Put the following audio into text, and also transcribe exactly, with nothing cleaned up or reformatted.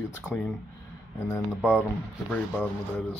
It's clean. And then the bottom, the very bottom of that is.